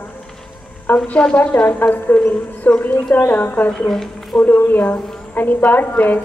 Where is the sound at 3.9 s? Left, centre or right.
Centre.